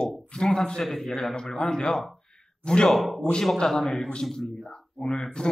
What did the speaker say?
부동산 투자에 대해서 이야기를 나눠보려고 하는데요. 무려 50억 자산을 일구신 분입니다. 오늘